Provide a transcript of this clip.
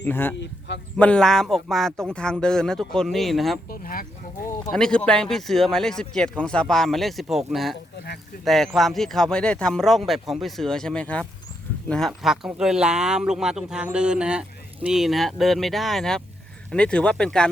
นะฮะ มันลามออกมาตรงทางเดินนะทุกคนนี่นะครับ ต้นฮักโอ้โห อันนี้คือแปลงพี่เสือหมายเลข 17 ของสาปานหมายเลข 16 นะฮะ แต่ความที่เขาไม่ได้ทำร่องแบบของพี่เสือใช่ไหมครับ นะฮะผักมันก็เลยลามลงมาตรงทางเดินนะฮะนี่นะฮะเดินไม่ได้นะครับ อันนี้ถือว่าเป็นการ